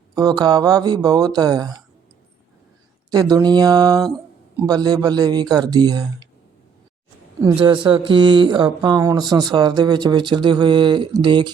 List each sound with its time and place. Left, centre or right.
0.1 s speech: centre
3.1 s speech: centre
7.4 s speech: centre